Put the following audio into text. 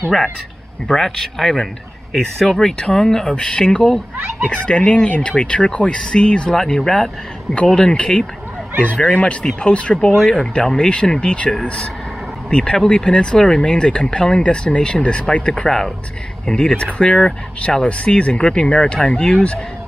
Rat, Brač Island, a silvery tongue of shingle extending into a turquoise sea, Zlatni Rat, Golden Cape, is very much the poster boy of Dalmatian beaches. The pebbly peninsula remains a compelling destination despite the crowds. Indeed, its clear, shallow seas and gripping maritime views.